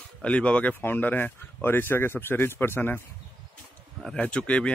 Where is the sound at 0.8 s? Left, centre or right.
Left.